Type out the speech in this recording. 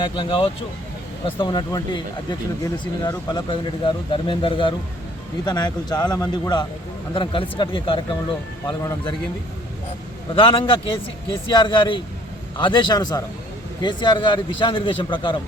నాయకులం కావచ్చు, ప్రస్తుతం ఉన్నటువంటి అధ్యక్షులు గెలుసీని గారు, పల్ల ప్రవీణ్ రెడ్డి గారు, ధర్మేందర్ గారు, మిగతా నాయకులు చాలామంది కూడా అందరం కలిసికట్టుగా కార్యక్రమంలో పాల్గొనడం జరిగింది. ప్రధానంగా కేసీఆర్ గారి ఆదేశానుసారం, కేసీఆర్ గారి దిశానిర్దేశం ప్రకారం.